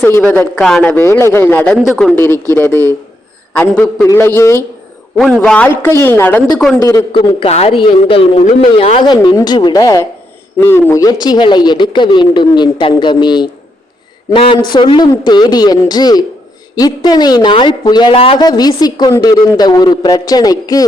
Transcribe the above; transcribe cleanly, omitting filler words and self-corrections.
செய்வதற்கான வேலைகள் நடந்து கொண்டிருக்கிறது. அன்பு பிள்ளையே, உன் வாழ்க்கையில் நடந்து கொண்டிருக்கும் காரியங்கள் முழுமையாக நின்றுவிட நீ முயற்சிகளை எடுக்க வேண்டும் என் தங்கமே. நான் சொல்லும் தேதியன்று இத்தனை நாள் புயலாக வீசிக்கொண்டிருந்த ஒரு பிரச்சனைக்கு.